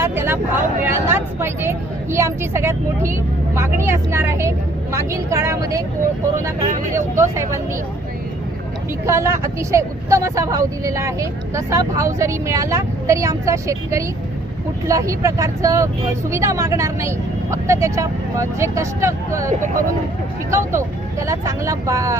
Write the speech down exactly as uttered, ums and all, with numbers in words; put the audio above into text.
त्याला भाव मिळालाच पाहिजे, ही आमची सगळ्यात मोठी मागणी असणार आहे. मागील काळामध्ये को- कोरोना काळामध्ये उद्धव साहेबांनी पिकाला अतिशय उत्तम असा भाव दिलेला आहे. तसा भाव जरी मिळाला तरी आमचा शेतकरी कुठल्याही प्रकारचं सुविधा मागणार नाही. फक्त त्याच्या जे कष्ट तो करून पिकवतो त्याला चांगला बा.